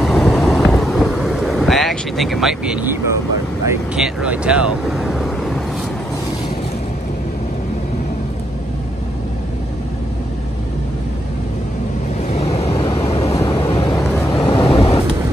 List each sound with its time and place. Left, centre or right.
0.0 s boat: centre
3.6 s speech: centre
12.3 s vehicle: left